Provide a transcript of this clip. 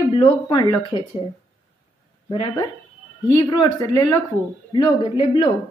Blog પણ લખે છે, બરાબર? હી રોટ્સ એટલે લખવું, બ્લોગ એટલે બ્લોગ.